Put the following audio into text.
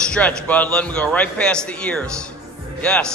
Stretch, bud. Let him go right past the ears. Yes.